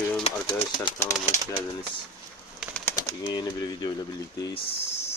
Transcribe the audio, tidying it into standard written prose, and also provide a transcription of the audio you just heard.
Arkadaşlar, kanalıma hoş geldiniz. Bugün yeni bir video ile birlikteyiz.